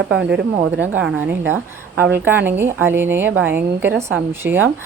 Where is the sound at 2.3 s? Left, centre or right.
Centre.